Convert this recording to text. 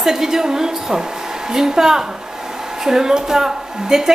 Cette vidéo montre d'une part que le Manta détecte